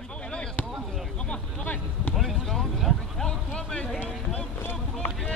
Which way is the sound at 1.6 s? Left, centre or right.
Left.